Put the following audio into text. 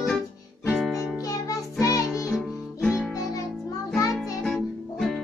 Пісеньки веселі, вітерець мов зайцем.